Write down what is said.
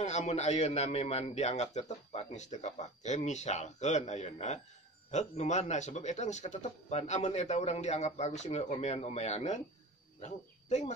Amun ayeuna memang dianggap teu tepat, geus teu kapake, misalkeun ayeuna heuk nu mana, sebab eta geus katetepan. Amun eta urang dianggap bagus omean-omeaneun, urang teuing.